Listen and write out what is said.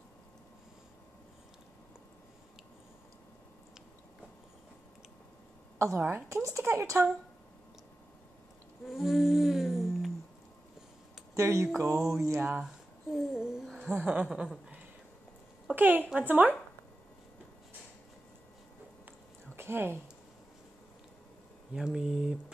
Alora, can you stick out your tongue? There you go, yeah. Okay, want some more? Okay. Yummy.